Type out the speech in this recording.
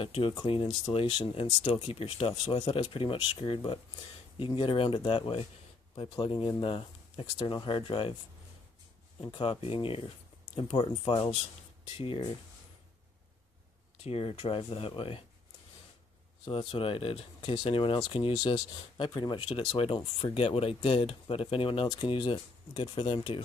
Do a clean installation and still keep your stuff. So I thought I was pretty much screwed, but you can get around it that way by plugging in the external hard drive and copying your important files to your drive that way. So that's what I did. In case anyone else can use this. I pretty much did it so I don't forget what I did, but if anyone else can use it, good for them too.